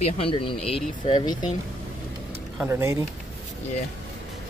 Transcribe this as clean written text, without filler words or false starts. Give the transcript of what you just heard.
Be 180 for everything. 180? Yeah.